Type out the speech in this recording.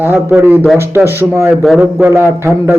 তারপরে 10টার সময় বরফ গলা ঠান্ডা।